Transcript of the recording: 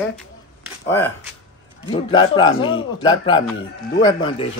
Olha, tu traz pra mim duas bandejas.